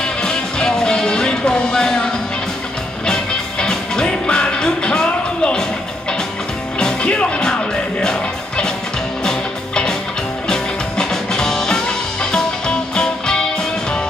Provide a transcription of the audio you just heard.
Oh, Repo Man, leave my new car alone. Get on out of here.